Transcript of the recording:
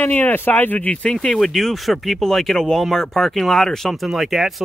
Any of the sides would you think they would do for people like at a Walmart parking lot or something like that, so